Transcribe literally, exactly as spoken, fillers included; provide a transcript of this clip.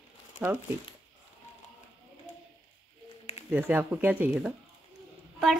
अब ठीक। जैसे आपको क्या चाहिए था?